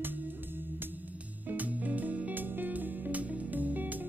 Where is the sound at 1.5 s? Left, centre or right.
Right.